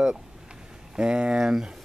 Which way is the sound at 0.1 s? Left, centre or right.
Right.